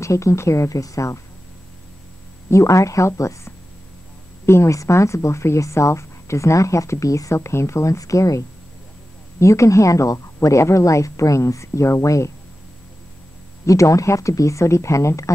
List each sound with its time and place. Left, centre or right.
0.0 s speech: left
2.5 s speech: left
7.3 s speech: left
13.7 s speech: left